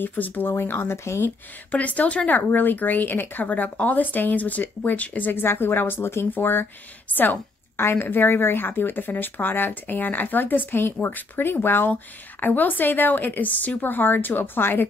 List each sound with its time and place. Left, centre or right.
0.0 s speech: left
1.2 s speech: left